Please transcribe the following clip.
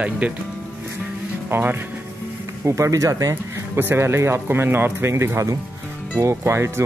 Liked it. और ऊपर भी जाते हैं, उससे पहले ही आपको मैं नॉर्थ विंग दिखा दूँ, वो क्वाइट।